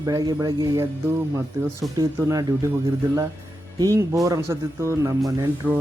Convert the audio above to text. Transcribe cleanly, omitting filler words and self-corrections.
ಬೆಳಗ್ಗೆ ಬೆಳಗ್ಗೆ ಎದ್ದು ಮತ್ತು ಸುಟ್ಟಿ ಇತ್ತು, ನಾ ಡ್ಯೂಟಿಗೆ ಹೋಗಿರ್ದಿಲ್ಲ. ಹಿಂಗೆ ಬೋರ್ ಅನ್ಸತ್ತಿತ್ತು. ನಮ್ಮ ನೆಂಟರು.